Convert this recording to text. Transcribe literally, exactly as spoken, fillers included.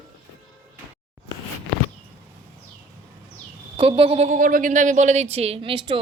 খুব বকু বকু করবো কিন্তু আমি বলে দিচ্ছি মিষ্টু।